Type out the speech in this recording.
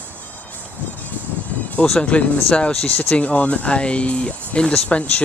Also including the sail, she's sitting on a Indespension